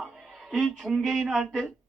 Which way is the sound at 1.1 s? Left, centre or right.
Centre.